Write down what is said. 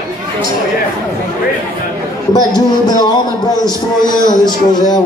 Go back to a little bit of Allman Brothers for you. This goes out.